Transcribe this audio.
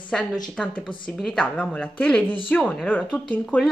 Essendoci tante possibilità, avevamo la televisione, allora tutti incollati.